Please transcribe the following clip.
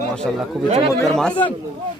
মাশাআল্লাহ, খুবই চমৎকার মাছ।